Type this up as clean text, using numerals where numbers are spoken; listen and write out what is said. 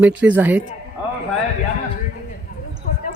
Dormitories आहेत.